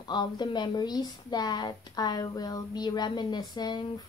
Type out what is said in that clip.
Of the memories that I will be reminiscing.